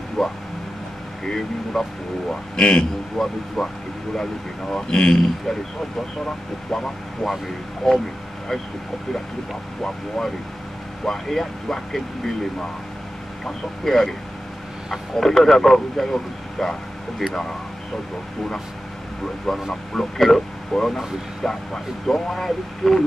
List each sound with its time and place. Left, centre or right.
0.2 s speech: centre
9.8 s speech: centre
13.5 s speech: centre
15.1 s speech: centre
19.7 s speech: centre